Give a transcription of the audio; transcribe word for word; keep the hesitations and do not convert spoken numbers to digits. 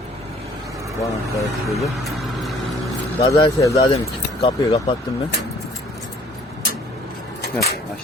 Bu anahtar şöyle. Gazaysa zaten kapıyı kapattım ben. Heh, açtım.